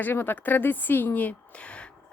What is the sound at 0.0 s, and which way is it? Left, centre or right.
A woman's voice, left.